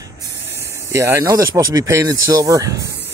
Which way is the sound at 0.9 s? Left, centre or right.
Centre.